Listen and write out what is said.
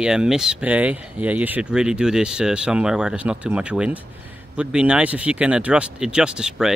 Mistspray. Yeah, you should really do this somewhere where there's not too much wind. Would be nice if you can adjust the spray.